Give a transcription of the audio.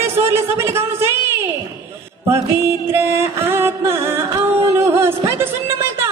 स्वरले सबैले गाउनुहोस् है। पवित्र आत्मा आउनुहोस्। खै त सुन्न मैले त।